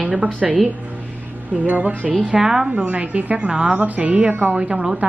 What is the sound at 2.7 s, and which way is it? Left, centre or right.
Speech, right.